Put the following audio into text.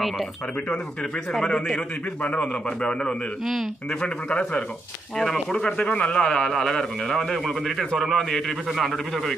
Per bit வந்து 50 rupees. இந்த மாதிரி வந்து 25 பீஸ் பண்டல் வந்துடும். பர் பண்டல் வந்து டிஃப்ரெண்ட் டிஃப்ரெண்ட் கலர்ஸ்ல இருக்கும். இது நம்ம கொடுக்கறதுக்கும் நல்லா அழகா இருக்கும். இதெல்லாம் வந்து உங்களுக்கு வந்து ரீட்டைல் ஷோரூம்ல வந்து 80 ருபீஸ் வந்து 100 ருபீஸ்.